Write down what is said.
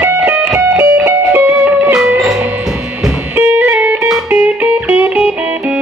(no speech)